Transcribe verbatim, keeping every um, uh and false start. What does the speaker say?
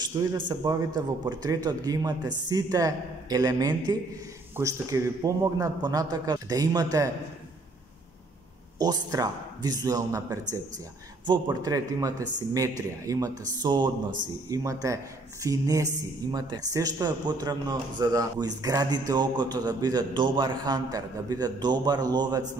Што и да се бавите, во портретот ги имате сите елементи кои што ќе ви помогнат понатака да имате остра визуелна перцепција. Во портрет имате симетрија, имате соодноси, имате финеси, имате се што е потребно за да го изградите окото да биде добар хантер, да биде добар ловец.